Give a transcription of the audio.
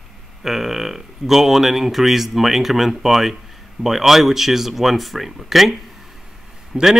go on and increase my increment by I, which is one frame. Okay, then